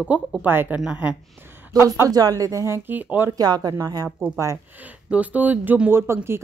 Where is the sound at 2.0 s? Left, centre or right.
Right.